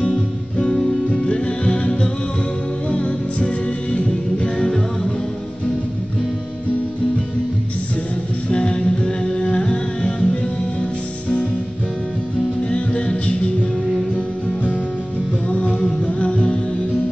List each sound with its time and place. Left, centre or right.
0.0 s music: left
8.5 s music: left
12.6 s music: left
16.1 s music: left